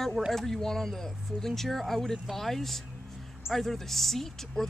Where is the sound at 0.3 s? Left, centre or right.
Centre.